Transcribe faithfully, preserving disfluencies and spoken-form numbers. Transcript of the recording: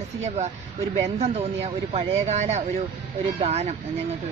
മാനസിക ബ- ഒരു ബന്ധം തോന്നിയ ഒരു പഴയകാല ഒരു ഒരു ഗാനം ഞങ്ങൾക്ക്.